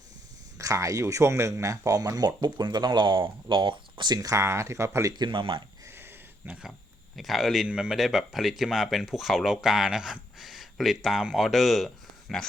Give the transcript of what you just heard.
ขายอยู่ช่วงหนึ่งนะ พอมันหมดปุ๊บคุณก็ต้องรอสินค้าที่เขาผลิตขึ้นมาใหม่ นะครับสินค้า Öhlins มันไม่ได้แบบผลิตขึ้นมาเป็นภูเขาเลากานะครับ ผลิตตามออเดอร์นะ